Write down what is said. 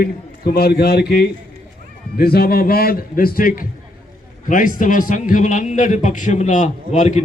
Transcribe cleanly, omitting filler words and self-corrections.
కుమార్ గారికి నిజామాబాద్ డిస్ట్రిక్ట్ క్రైస్తవ సంఘములందరి పక్షమున వారికి.